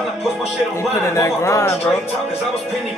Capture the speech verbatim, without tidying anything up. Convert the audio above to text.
Post my shit online. He put in that grind, bro. Cause I was penny.